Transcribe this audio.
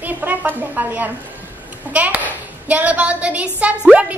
Repot deh kalian. Oke, jangan lupa untuk di subscribe di